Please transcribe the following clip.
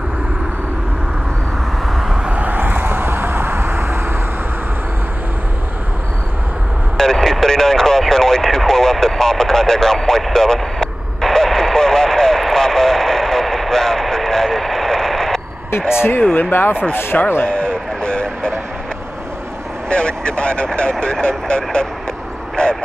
United 239, cross runway 24 left at Papa, contact ground 0.7. Left 24 left at Papa, open ground for United. 2 inbound from Charlotte. Yeah, we can get behind us now, 3777.